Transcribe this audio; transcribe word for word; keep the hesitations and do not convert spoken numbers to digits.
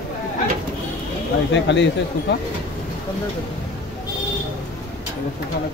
और इसे खाली ऐसे सूखा? पंद्रह। सूखा।